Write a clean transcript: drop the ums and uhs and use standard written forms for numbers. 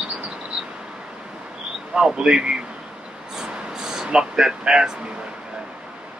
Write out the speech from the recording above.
I don't believe you snuck that past me like that.